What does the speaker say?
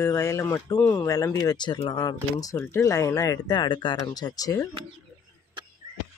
வயலை மட்டும் விளம்பி வச்சிடலாம் அப்படின்னு சொல்லிட்டு லைனாக எடுத்து அடுக்க ஆரம்பிச்சாச்சு.